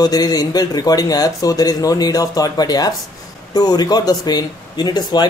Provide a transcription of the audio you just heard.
So there is an inbuilt recording app, so there is no need of third-party apps. To record the screen, you need to swipe.